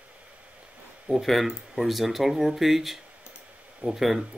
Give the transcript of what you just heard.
Open horizontal workpage, open